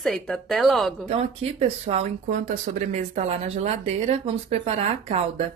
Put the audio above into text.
Receita. Até logo! Então aqui, pessoal, enquanto a sobremesa está lá na geladeira, vamos preparar a calda.